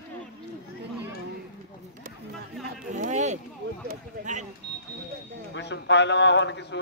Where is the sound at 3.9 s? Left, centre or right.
Right.